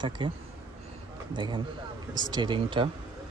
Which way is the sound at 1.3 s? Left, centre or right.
Centre.